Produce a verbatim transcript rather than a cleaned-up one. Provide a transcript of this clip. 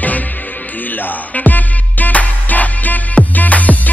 Gila.